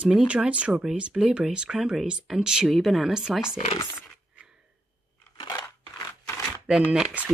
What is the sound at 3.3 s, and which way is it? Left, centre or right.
Speech, centre.